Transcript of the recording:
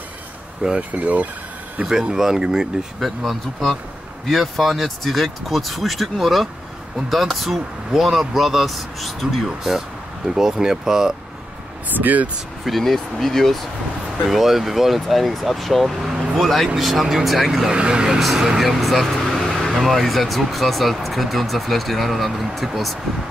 Ja, ich finde auch. Die Betten waren gemütlich. Die Betten waren super. Wir fahren jetzt direkt kurz frühstücken, oder? Und dann zu Warner Brothers Studios. Ja, wir brauchen ja ein paar Skills für die nächsten Videos. Wir wollen uns einiges abschauen. Obwohl, eigentlich haben die uns ja eingeladen, ne, um ehrlich zu sein. Die haben gesagt, hör mal, ihr seid so krass, als könnt ihr uns da vielleicht den einen oder anderen Tipp aus